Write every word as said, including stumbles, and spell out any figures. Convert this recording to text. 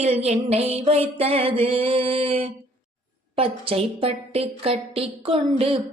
என்னை வைத்தது. பச்சை பட்டு கட்டிக்கொண்டு.